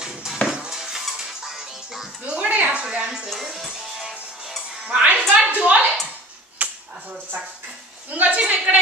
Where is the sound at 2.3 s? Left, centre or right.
Right.